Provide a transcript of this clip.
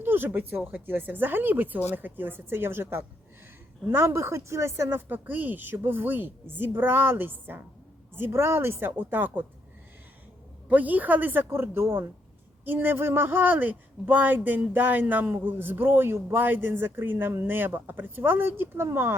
Дуже би цього хотілося, взагалі би цього не хотілося, це я вже так. Нам би хотілося навпаки, щоб ви зібралися отак от, поїхали за кордон і не вимагали: "Байден, дай нам зброю, Байден, закрий нам небо", а працювали як дипломати.